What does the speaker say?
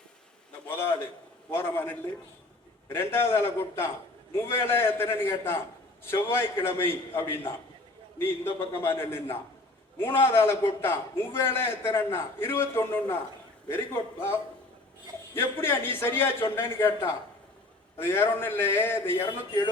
இந்த முத ஆளு போறமா நெல்லு. ரெண்டாவது ஆளை கூப்பிட்டான், முவ்வேளை எத்தனைன்னு கேட்டான். செவ்வாய்க்கிழமை அப்படின்னா. நீ இந்த பக்கமா நெல்லுன்னா. மூணாவது ஆளை கூப்பிட்டான், முவ்வேளை எத்தனைன்னா 21ன்னா. வெரி குட், எப்படியா நீ சரியா சொன்னேன்னு கேட்டான். அது வேற ஒன்றும் இல்லை, இந்த 270.